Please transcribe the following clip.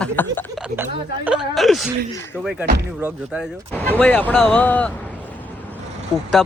તો ભાઈ, continue blog જોતા રહેજો. તો ભાઈ, આપણા હવે ઉગતા.